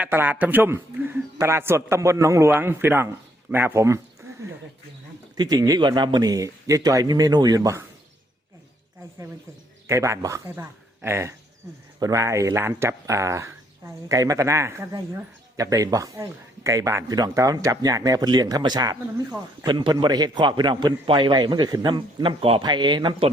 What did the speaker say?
ตลาดท่านผู้ชม ตลาดสดตำบลหนองหลวงพี่น้องนะครับผม ที่จริงยายอ้วนมามื้อนี้ยายจอยมีเมนูอยู่บ่ ไก่เซเว่นเจ็ด ไก่บ้านบ่ ไก่บ้าน เออเพิ่นว่าไอ้ร้านจับ ไก่ ไก่มัตนา จับได้เยอะ จับได้บ่ เอ้ย ไก่บ้านพี่น้องแต่ว่ามันจับยากแน่เพิ่นเลี้ยงธรรมชาติ มันไม่คอ เพิ่นบ่ได้เฮ็ดคอกพี่น้องเพิ่นปล่อยไว้มันก็ขึ้นน้ำก่อไผ่น้ำต้น